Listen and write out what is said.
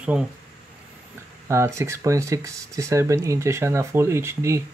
At 6.67 inches siya na Full HD.